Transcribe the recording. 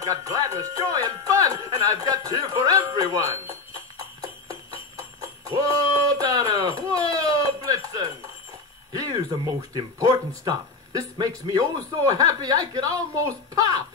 Got gladness, joy, and fun, and I've got cheer for everyone. Whoa, Donna! Whoa, Blitzen! Here's the most important stop. This makes me oh so happy I could almost pop.